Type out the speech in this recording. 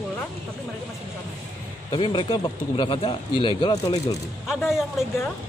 Pulang, tapi mereka masih di sana. Tapi mereka waktu keberangkatnya ilegal atau legal, Bu? Ada yang legal.